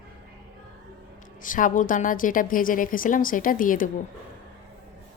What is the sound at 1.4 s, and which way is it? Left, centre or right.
A woman's voice, left.